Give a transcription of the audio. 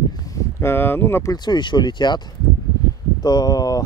Ну, на пыльцу еще летят. То.